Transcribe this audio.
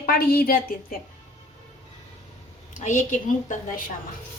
પાડી એ રહેતી તે. આ એક એક મૂકતા જશે આમાં.